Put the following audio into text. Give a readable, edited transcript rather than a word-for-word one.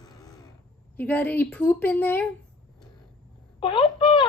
You got any poop in there?